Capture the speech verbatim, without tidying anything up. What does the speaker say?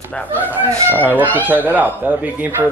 That was fun. All right, we'll have to try that out. That'll be a game for